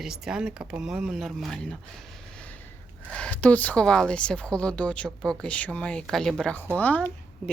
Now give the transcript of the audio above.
Різдвяника, по-моєму, нормально. Тут сховалися в холодочок поки що мої калібрахоа.